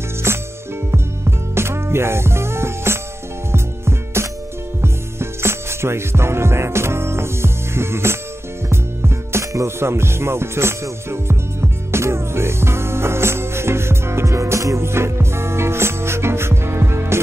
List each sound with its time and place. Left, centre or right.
0.9 s music: right